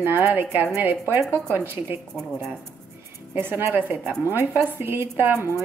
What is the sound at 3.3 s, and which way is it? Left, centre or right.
A woman's voice, right.